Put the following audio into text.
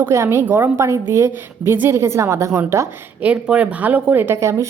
ওকে আমি গরম পানি দিয়ে ভিজিয়ে রেখেছিলাম আধা ঘন্টা। এরপরে ভালো করে এটাকে আমি